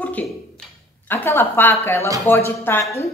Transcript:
Por quê? Aquela faca, ela pode estar